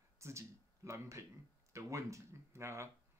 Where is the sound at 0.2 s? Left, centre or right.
Right.